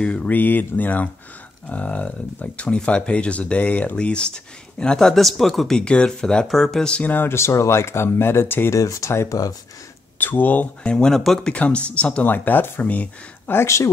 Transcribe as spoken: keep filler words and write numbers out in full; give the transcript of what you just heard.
Read, you know, uh, like twenty-five pages a day at least. And I thought this book would be good for that purpose, you know, just sort of like a meditative type of tool. And when a book becomes something like that for me, I actually